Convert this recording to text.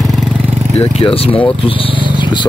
E aqui as motos, o pessoal.